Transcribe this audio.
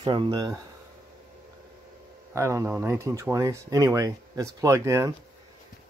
From the, I don't know, 1920s. Anyway, it's plugged in.